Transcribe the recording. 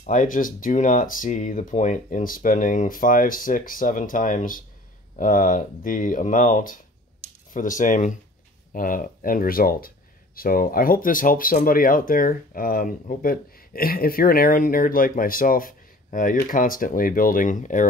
I just do not see the point in spending 5, 6, 7 times the amount for the same end result. So I hope this helps somebody out there. Hope it, if you're an aero nerd like myself, you're constantly building aero.